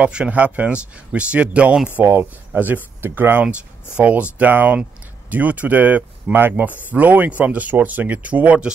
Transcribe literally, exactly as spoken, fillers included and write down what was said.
Eruption happens, we see a downfall, as if the ground falls down due to the magma flowing from the Svartsengi toward the